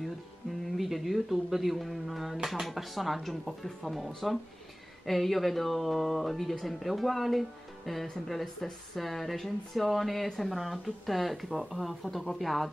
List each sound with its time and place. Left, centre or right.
0.7 s speech: centre